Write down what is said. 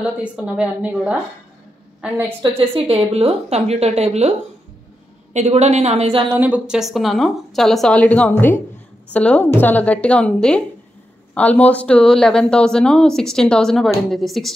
తీసుకున్నవి అన్నీ కూడా. And next వచ్చేసి table, computer table. ఇది కూడా నేను అమెజాన్లోనే బుక్ చేసుకున్నాను. చాలా సాలిడ్గా ఉంది, అసలు చాలా గట్టిగా ఉంది. ఆల్మోస్ట్ 11,000 16,000 పడింది ఇది.